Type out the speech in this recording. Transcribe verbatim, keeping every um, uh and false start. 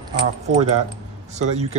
uh, for that so that you can.